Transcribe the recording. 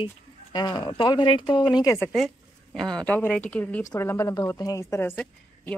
Toll variety तो नहीं कह सकते, टॉल वेराइटी के लीव्स थोड़े लंबे लंबे होते हैं इस तरह से। ये।